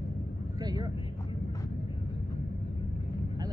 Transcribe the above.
Okay, you're up.